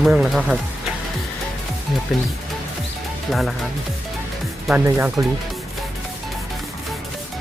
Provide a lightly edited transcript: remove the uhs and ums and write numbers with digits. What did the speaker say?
เมืองแล้วครับ เนี่ยเป็น ร้านอาหาร ร้านเนื้อย่างเกาหลี